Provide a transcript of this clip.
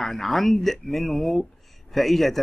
عن عمد منه فائدة.